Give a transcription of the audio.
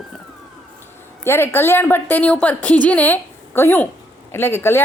ત્યારે કલ્યાણ ભટ્ટ તેની ઉપર ખીજીને કહ્યું, એટલે કે કલ્યાણ.